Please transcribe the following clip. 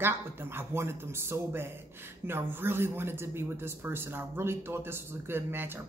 Got with them, I wanted them so bad. You know, I really wanted to be with this person. I really thought this was a good match. I